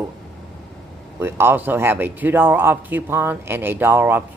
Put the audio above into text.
We also have a $2 off coupon and a $1 off